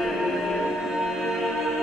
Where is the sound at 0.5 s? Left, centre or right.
Centre.